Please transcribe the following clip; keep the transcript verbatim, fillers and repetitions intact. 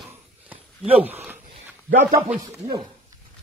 Il est où? Gata police, il est où?